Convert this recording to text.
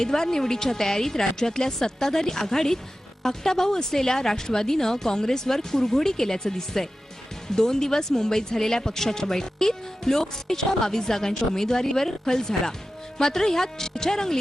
उमेदवार निवडीच्या तयारीत राज्यातल्या सत्ताधारी आघाडीत धाकटा भाऊ असलेल्या राष्ट्रवादीनं काँग्रेसवर कुरघोडी केल्याचं दिसतंय. 2 दिवस मुंबईत झालेल्या पक्षाच्या बैठकीत लोकसभेच्या 22 जागांच्या उमेदवारीवर खल झाला. मात्र ह्यात चर्चा रंगली.